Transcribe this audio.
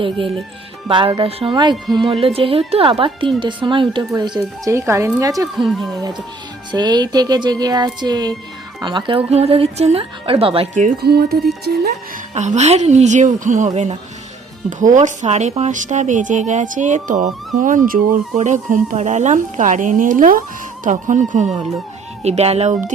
গেলে 12টার সময় ঘুমোলো যেহেতু, আবার 3টের সময় উঠে পড়েছে। যেই কারেন্ট গেছে ঘুম ভেঙে গেছে, সেই থেকে জেগে আছে। আমাকেও ঘুমোতে দিচ্ছে না, ওর বাবাকেও ঘুমোতে দিচ্ছে না, আবার নিজেও ঘুমোবে না। ভোর 5:30 বেজে গেছে, তখন জোর করে ঘুম পাড়ালাম, কারেন্ট এলো, তখন ঘুমোলো। এই বেলা অবধি।